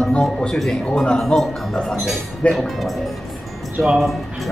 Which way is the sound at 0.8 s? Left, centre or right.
Centre.